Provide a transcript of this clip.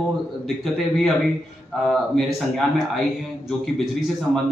दिक्कतें भी अभी मेरे संज्ञान में आई हैं जो कि बिजली से संबंधित।